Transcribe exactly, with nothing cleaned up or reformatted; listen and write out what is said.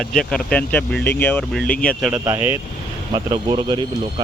राज्यकर्त्यांच्या बिल्डिंग्यावर बिल्डिंग्या चढत आहेत, मात्र गोरगरीब लोकांना.